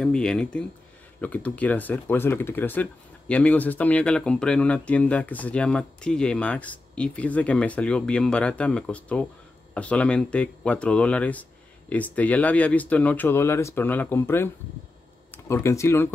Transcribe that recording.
Be anything, lo que tú quieras hacer, puede ser lo que tú quieras hacer. Y amigos, esta muñeca la compré en una tienda que se llama TJ Maxx. Y fíjense que me salió bien barata, me costó a solamente $4. Ya la había visto en $8, pero no la compré, porque en sí lo único